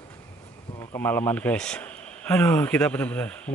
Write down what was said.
Oh, kemalaman guys. Aduh, kita benar-benar.